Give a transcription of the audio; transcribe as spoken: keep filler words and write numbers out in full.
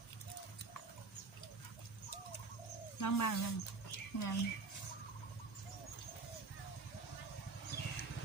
บางๆนั่น งาน